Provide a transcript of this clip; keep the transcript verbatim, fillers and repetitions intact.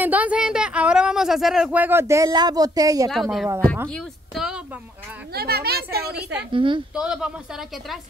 Entonces, gente, ahora vamos a hacer el juego de la botella, Claudia, camarada. Aquí todos vamos a, nuevamente, ahorita, uh-huh. Todos vamos a estar aquí atrás.